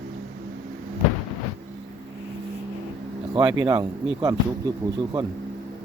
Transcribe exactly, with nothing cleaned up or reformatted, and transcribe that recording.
ขอให้พี่น้องมีความสุขทุกผู้ทุกคน